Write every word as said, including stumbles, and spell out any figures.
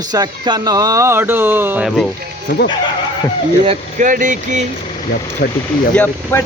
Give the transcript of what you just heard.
సక్కనోడు. ఎక్కడికి ఎప్పటికి. ఎప్పటి.